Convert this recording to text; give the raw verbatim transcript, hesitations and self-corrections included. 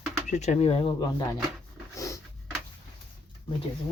Życzę miłego oglądania. Będzie.